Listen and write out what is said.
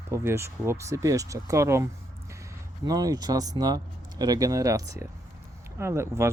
Po wierzchu obsypię jeszcze korą. No i czas na regenerację. Ale uważam,